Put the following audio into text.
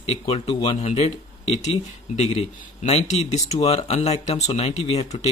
equal to 180 degree. 90, these two are unlike terms, so 90 we have to take.